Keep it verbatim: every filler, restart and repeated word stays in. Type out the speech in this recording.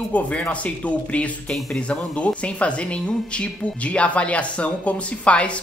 O governo aceitou o preço que a empresa mandou sem fazer nenhum tipo de avaliação, como se faz.